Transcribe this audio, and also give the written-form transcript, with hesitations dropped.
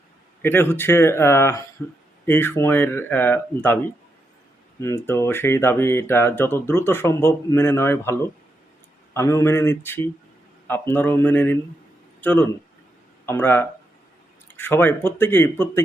এটাই হচ্ছে এই সময়ের দাবি। তো সেই দাবিটা যত দ্রুত সম্ভব মেনে নেওয়াই ভালো। আমিও মেনে নিচ্ছি, আপনারাও মেনে নিন। চলুন আমরা সবাই প্রত্যেকেই প্রত্যেক।